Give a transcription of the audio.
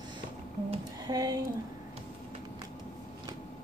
Okay.